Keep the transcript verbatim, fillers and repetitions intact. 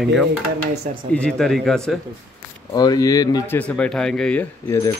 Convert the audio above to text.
हम इजी तरीका से, और ये नीचे से बैठाएंगे ये ये देखो।